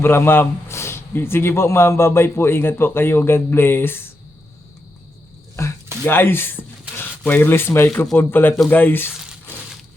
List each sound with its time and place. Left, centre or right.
0.0 s speech: left
6.1 s speech: left